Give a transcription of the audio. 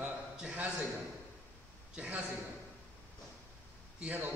Jahaziel. Jahaziel. He had a